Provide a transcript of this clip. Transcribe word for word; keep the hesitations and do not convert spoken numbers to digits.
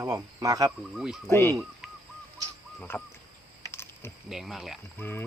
ครับผมมาครับ อุ้ย กุ้ง มาครับ แดงมากเลยอะ อื